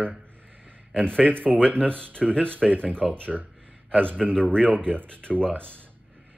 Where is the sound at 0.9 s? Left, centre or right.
Centre.